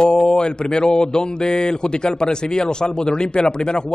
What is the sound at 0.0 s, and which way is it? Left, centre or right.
Speech, left.